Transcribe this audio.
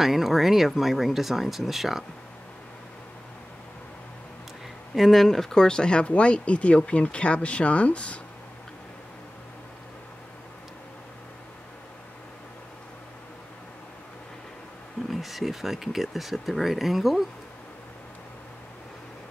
Or any of my ring designs in the shop. And then, of course, I have white Ethiopian cabochons. Let me see if I can get this at the right angle.